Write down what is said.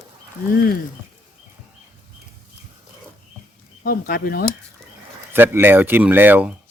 หอมกัดพี่น้อง เสร็จแล้วชิมแล้ว